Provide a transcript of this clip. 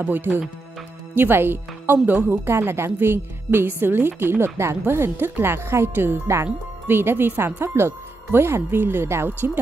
Bồi thường. Như vậy, ông Đỗ Hữu Ca là đảng viên bị xử lý kỷ luật đảng với hình thức là khai trừ đảng vì đã vi phạm pháp luật với hành vi lừa đảo chiếm đoạt.